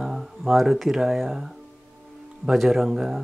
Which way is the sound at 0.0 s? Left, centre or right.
Centre.